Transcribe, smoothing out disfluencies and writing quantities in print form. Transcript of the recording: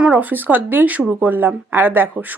আমার অফিস ঘর দিয়েই শুরু করলাম। আর দেখো,